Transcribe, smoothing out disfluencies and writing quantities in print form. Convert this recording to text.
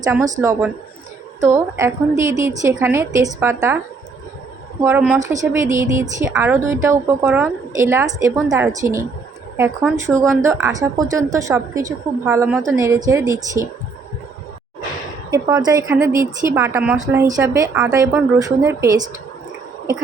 চামচ লবণ। তো এখন দিয়ে দিচ্ছি এখানে তেজপাতা। গরম মশলা হিসেবে দিয়ে দিচ্ছি আরও দুইটা উপকরণ, এলাচ এবং দারুচিনি। এখন সুগন্ধ আসা পর্যন্ত সব কিছু খুব ভালো মতো নেড়ে চেড়ে দিচ্ছি। এ পর্যায়ে এখানে দিচ্ছি বাটা মশলা হিসাবে আদা এবং রসুনের পেস্ট।